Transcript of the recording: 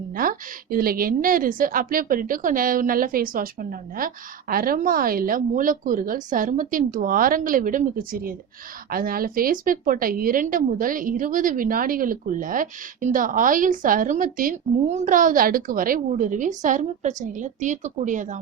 இதில் என்ன result apply பண்ணிவிட்டு கொஞ்சம் நல்லா ஃபேஸ் வாஷ் பண்ணோன்னே அரோமா ஆயிலில் மூலக்கூறுகள் சருமத்தின் துவாரங்களை விட மிகச்சிறியது. அதனால் ஃபேஸ் பேக் போட்ட 2 முதல் 20 வினாடிகளுக்குள்ள இந்த ஆயில் சருமத்தின் 3வது அடுக்கு வரை ஊடுருவி சரும பிரச்சனைகளை தீர்க்கக்கூடியதாம்.